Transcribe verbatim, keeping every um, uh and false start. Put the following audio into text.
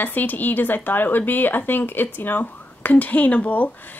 Messy to eat as I thought it would be. I think it's, you know, containable.